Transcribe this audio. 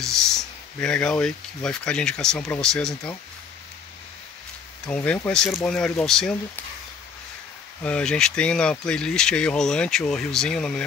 Bem legal aí, que vai ficar de indicação para vocês então. Então venham conhecer o Balneário do Alcindo. A gente tem na playlist aí Rolante ou Riozinho, não me lembro.